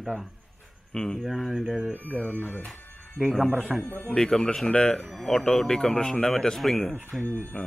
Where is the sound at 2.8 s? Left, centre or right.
Left.